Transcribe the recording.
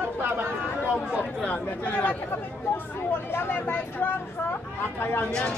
Baba, bumboclaat, mi a tell yuh that. Take up a pussy hole, you remember drunk, bro?